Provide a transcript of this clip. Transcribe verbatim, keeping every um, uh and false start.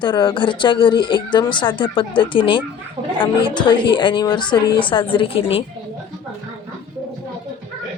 तर घरच्या घरी एकदम साध्या पद्धतीने आम्ही इथं ही ॲनिव्हर्सरी साजरी केली.